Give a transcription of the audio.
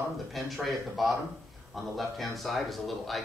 The pen tray at the bottom on the left-hand side is a little icon.